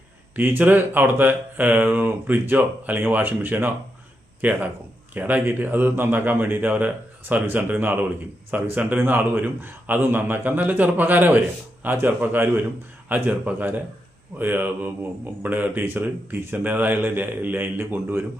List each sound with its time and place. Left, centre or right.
0.3 s speech: right